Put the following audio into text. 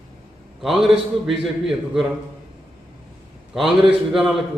కాంగ్రెస్కు బీజేపీ ఎంత దూరం? కాంగ్రెస్ విధానాలకు.